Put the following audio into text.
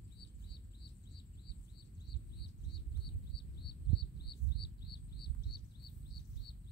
(no speech)